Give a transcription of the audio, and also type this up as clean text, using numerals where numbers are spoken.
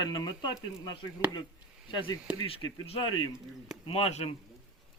Етапі наших рульок. Зараз їх трішки піджарюємо, мажемо.